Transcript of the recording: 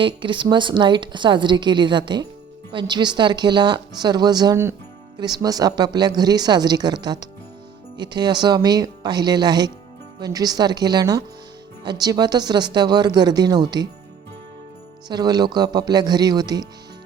Christmas night साजरी केली जाते. 25 तारखेला सर्वजण क्रिसमस आपापल्या घरी साजरी करतात. इथे असं आम्ही पाहिलेलं आहे. 25 तारखेला ना अजिबातच रस्त्यावर गर्दी नव्हती, सर्व लोक आपापल्या घरी होती.